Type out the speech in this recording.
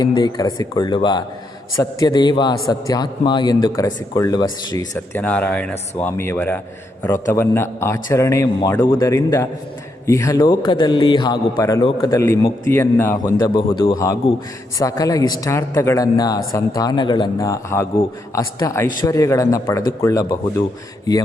ಎಂದೇ ಕರೆಸಿಕೊಳ್ಳುವ ಸತ್ಯದೇವ ಸತ್ಯಾತ್ಮ ಎಂದು ಕರೆಸಿಕೊಳ್ಳುವ ಶ್ರೀ ಸತ್ಯನಾರಾಯಣ ಸ್ವಾಮಿಯವರ ವ್ರತವನ್ನು ಆಚರಣೆ ಮಾಡುವುದರಿಂದ ಇಹಲೋಕದಲ್ಲಿ ಹಾಗೂ ಪರಲೋಕದಲ್ಲಿ ಮುಕ್ತಿಯನ್ನು ಹೊಂದಬಹುದು ಹಾಗೂ ಸಕಲ ಇಷ್ಟಾರ್ಥಗಳನ್ನು, ಸಂತಾನಗಳನ್ನು ಹಾಗೂ ಅಷ್ಟ ಐಶ್ವರ್ಯಗಳನ್ನು ಪಡೆದುಕೊಳ್ಳಬಹುದು.